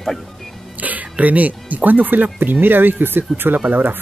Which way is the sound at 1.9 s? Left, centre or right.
Right.